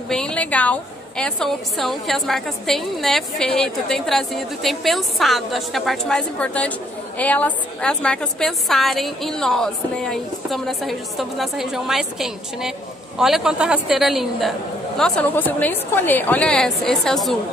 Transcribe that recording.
Bem legal essa opção que as marcas têm, né, feito, têm trazido e têm pensado. Acho que a parte mais importante é as marcas pensarem em nós, né? Aí estamos nessa região mais quente, né? Olha quanta rasteira linda. Nossa, eu não consigo nem escolher. Olha essa, esse azul.